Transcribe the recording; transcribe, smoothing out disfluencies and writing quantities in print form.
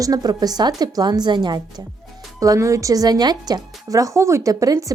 Можна прописати план заняття. Плануючи заняття, враховуйте принцип.